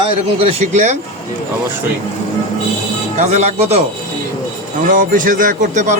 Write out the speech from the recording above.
এরকম করে শিখলে অবশ্যই। কাজে লাগবো তো? আমরা অফিসে যা করতে পারবো।